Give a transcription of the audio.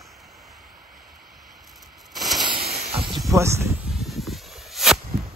Ab die Post.